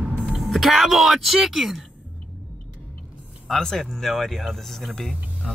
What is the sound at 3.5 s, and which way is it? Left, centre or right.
Speech, centre.